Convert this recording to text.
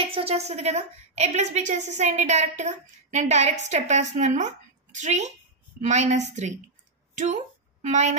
X వచ్చేస్తుంది కదా. ఏ plus B చేసేసేయండి డైరెక్ట్గా. నేను డైరెక్ట్ స్టెప్ వేస్తున్నాను. 3 minus 3 2 minus.